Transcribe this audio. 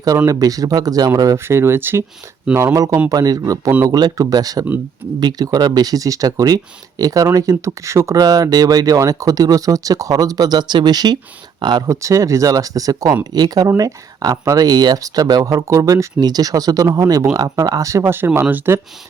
কারণে বেশিরভাগ যে আমরা ব্যবসায়ী রয়েছি, নর্মাল কোম্পানির পণ্যগুলো একটু বিক্রি করার বেশি চেষ্টা করি। এ কারণে কিন্তু কৃষকরা day by day অনেক ক্ষতিগ্রস্ত হচ্ছে, খরচ বা যাচ্ছে বেশি আর হচ্ছে রেজাল্ট আসতেছে কম। এই কারণে আপনারা এই অ্যাপসটা ব্যবহার করবেন, নিজে সচেতন হন এবং আপনার আশেপাশের মানুষদের।